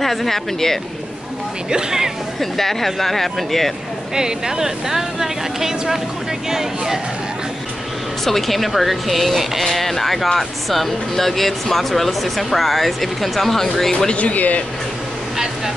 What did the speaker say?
Hasn't happened yet. Me neither. That has not happened yet. Hey, now that I got Cane's around the corner again, yeah. So we came to Burger King and I got some nuggets, mozzarella sticks, and fries. If you can tell, I'm hungry. What did you get? I just got